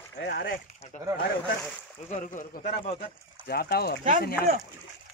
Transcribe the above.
अरे अरे उतर, रुको रुको रुको, उतर अब उतर। जाता हूँ अभी से नहीं आता।